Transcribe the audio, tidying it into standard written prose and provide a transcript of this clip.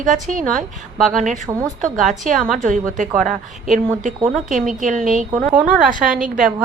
গাছেই নয়, বাগানের সমস্ত গাছই আমার জৈবতে করা। এর মধ্যে কোনো কেমিক্যাল নেই, কোনো রাসায়নিক ব্যবহার।